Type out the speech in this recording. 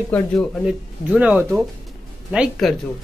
કરજો અને જૂના હો તો લાઈક કરજો.